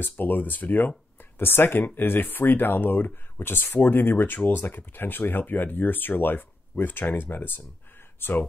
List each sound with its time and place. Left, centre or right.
0.0 s speech: left